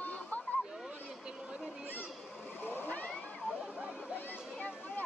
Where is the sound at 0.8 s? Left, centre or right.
Right.